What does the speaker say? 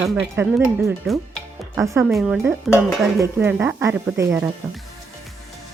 പെട്ടെന്ന് വെന്ത് കിട്ടും. ആ സമയം കൊണ്ട് നമുക്കതിലേക്ക് വേണ്ട അരപ്പ് തയ്യാറാക്കാം.